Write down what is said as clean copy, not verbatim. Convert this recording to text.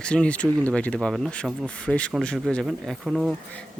Accident history কিন্তু বাইকটিতে পাবেন না, সম্পূর্ণ ফ্রেশ কন্ডিশন পেয়ে যাবেন। এখনও।